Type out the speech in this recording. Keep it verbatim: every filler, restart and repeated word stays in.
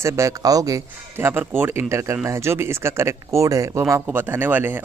से बैक आओगे तो यहाँ पर कोड इंटर करना है, जो भी इसका करेक्ट कोड है वो हम आपको बताने वाले हैं।